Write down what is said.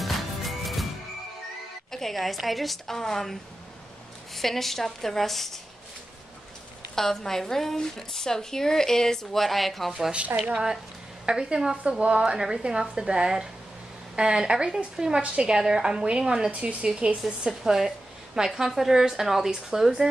Okay guys, I just finished up the rest of my room. So here is what I accomplished. I got everything off the wall and everything off the bed, and everything's pretty much together. I'm waiting on the two suitcases to put my comforters and all these clothes in.